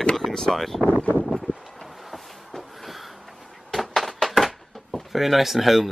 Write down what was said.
Look inside. Very nice and homely.